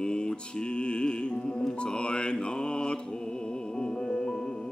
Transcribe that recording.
母亲在那头。